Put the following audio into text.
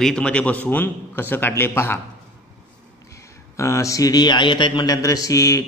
मध्ये बसून कसं काढले पहा. CD आयत आहेत म्हटल्यानंतर सी.